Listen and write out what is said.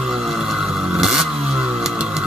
(no speech)